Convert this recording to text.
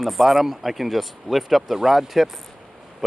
On the bottom, I can just lift up the rod tip, but